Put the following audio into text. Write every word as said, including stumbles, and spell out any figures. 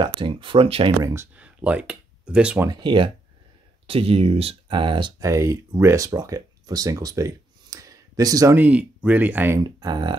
Adapting front chainrings like this one here to use as a rear sprocket for single speed. This is only really aimed at